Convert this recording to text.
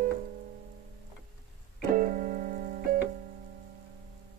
(no speech)